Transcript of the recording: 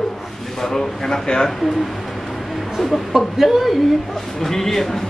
Ini baru enak ya. Sudah pegel ini kok. Oh, iya.